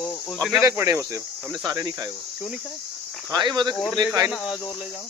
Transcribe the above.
अभी तक पड़े हैं उसे, हमने सारे नहीं खाए वो। क्यों नहीं खाए? खाए मतलब इतने खाए नहीं। आज और ले जाना।